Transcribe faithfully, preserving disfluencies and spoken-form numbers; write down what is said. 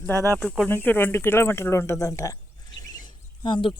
దాదాపు ఇక్కడ నుంచి రెండు కిలోమీటర్లు ఉంటుందంట. అందుకు.